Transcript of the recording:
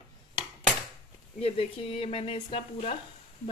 ये देखिए, ये मैंने इसका पूरा।